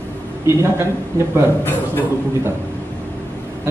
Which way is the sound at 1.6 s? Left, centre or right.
Left.